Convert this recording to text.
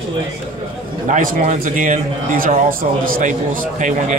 Nice ones again. These are also the staples. Pay one, get.